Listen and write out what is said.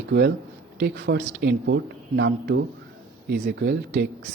Equal take first input num2 is equal take